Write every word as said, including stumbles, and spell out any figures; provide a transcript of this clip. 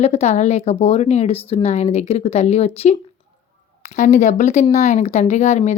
తాళలేక బోరున ఏడుస్తున్న ఆయన దగ్గరకు తల్లి వచ్చి అన్ని దెబ్బలు తిన్నా ఆయనకు తండ్రిగారి మీద.